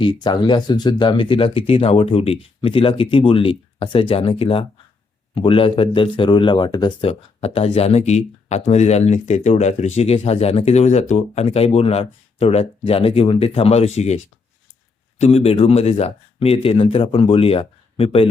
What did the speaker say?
चांगली असून सुद्धा मी तिला किती नावं ठेवली, मी तिला किती बोलली, असं जानकीला बोलल्याबद्दल सरोवरीला वाटत असतं. आता जानकी आतमध्ये जायला निघते, तेवढ्यात ऋषिकेश हा जानकीजवळ जातो आणि काही बोलणार तेवढ्यात जानकी म्हणते, थांबा ऋषिकेश, तुम्ही बेडरूममध्ये जा, मी येते, नंतर आपण बोलूया. मी पहिलं.